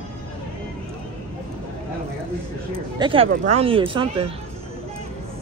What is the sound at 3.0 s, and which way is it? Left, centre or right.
Speech, centre.